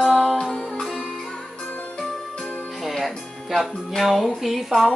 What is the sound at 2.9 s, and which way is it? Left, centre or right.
Music, centre.